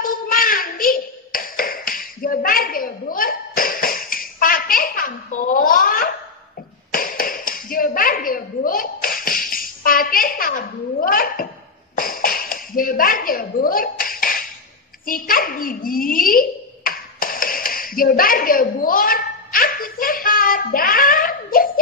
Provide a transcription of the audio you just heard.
Untuk mandi, jebar-jebur, pakai sampo, jebar-jebur, pakai sabun, jebar-jebur, sikat gigi, jebar-jebur, aku sehat dan bersih.